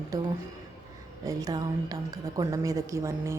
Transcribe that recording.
వెళ్తూ ఉంటాం కదా కొండ మీదకి ఇవన్నీ.